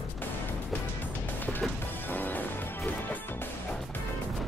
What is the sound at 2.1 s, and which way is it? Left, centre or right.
Music, left.